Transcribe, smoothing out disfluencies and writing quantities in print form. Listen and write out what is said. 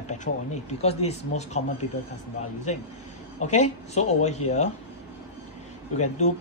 Petrol only, because this is most common people customer are using. Okay, so over here you can do.